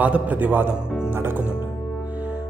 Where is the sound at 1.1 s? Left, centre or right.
Right.